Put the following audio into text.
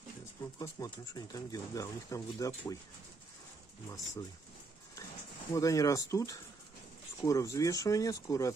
Сейчас мы посмотрим, что они там делают. Да, у них там водопой массовый. Вот они растут. Скоро взвешивание, скоро.